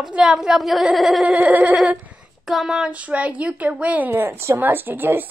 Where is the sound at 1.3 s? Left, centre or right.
Right.